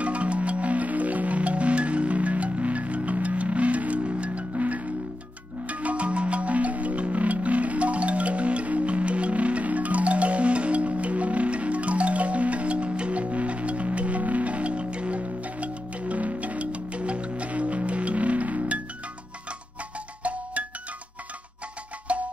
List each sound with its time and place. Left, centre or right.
0.0 s music: right
22.0 s music: right